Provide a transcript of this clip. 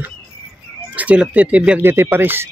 Kastoy latta ti biag ditoy Paris.